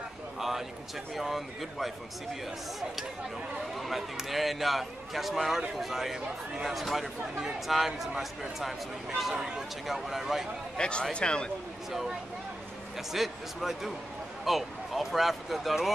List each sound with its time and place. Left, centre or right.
0.4 s a sound: centre
1.1 s speech: centre
3.7 s speech: centre
10.8 s speech: centre
11.9 s speech: centre